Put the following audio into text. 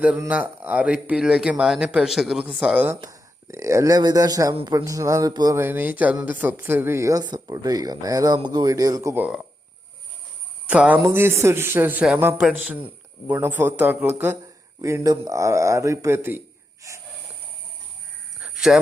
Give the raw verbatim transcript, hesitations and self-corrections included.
വിതരണ അറിയിപ്പിലേക്ക് മാന്യ പ്രേക്ഷകർക്ക് സ്വാഗതം. എല്ലാവിധ ക്ഷേമ പെൻഷൻ അറിയിപ്പ് പറയുന്ന ഈ ചാനൽ സബ്സ്ക്രൈബ് ചെയ്യുക, സപ്പോർട്ട് ചെയ്യുക. നേരെ നമുക്ക് വീഡിയോയിലേക്ക് പോകാം. സാമൂഹ്യ സുരക്ഷ ക്ഷേമ പെൻഷൻ ഗുണഭോക്താക്കൾക്ക് വീണ്ടും അ- അറിയിപ്പെത്തി. ക്ഷേമ.